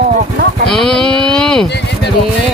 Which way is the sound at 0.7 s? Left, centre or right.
Centre.